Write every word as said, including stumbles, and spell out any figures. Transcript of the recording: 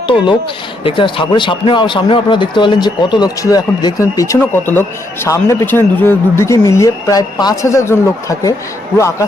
লোক দেখতে পাচ্ছেন। ঠাকুরের সামনে সামনেও আপনারা দেখতে পারলেন যে কত লোক ছিল। এখন দেখছেন পেছনেও কত লোক, সামনে পেছনে দুজন দুদিকে মিলিয়ে প্রায় পাঁচ হাজার জন লোক থাকে। পুরো আকাশ।